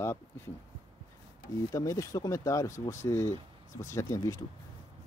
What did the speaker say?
Enfim. E também deixe seu comentário se você já tinha visto.